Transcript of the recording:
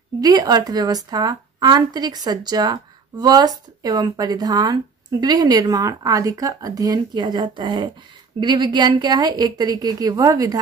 गृह अर्थव्यवस्था, आंतरिक सज्जा, वस्त्र एवं परिधान, गृह निर्माण आदि का अध्ययन किया जाता है। गृह विज्ञान क्या है? एक तरीके की वह विधा।